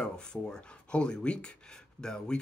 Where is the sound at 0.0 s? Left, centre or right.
Centre.